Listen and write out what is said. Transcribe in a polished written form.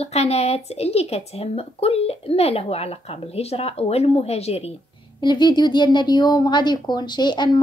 القناة اللي كتهم كل ما له علاقة بالهجرة والمهاجرين. الفيديو ديالنا اليوم غادي يكون شيئا.